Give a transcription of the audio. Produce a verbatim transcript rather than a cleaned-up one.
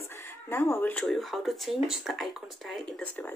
Now I will show you how to change the icon style in this device.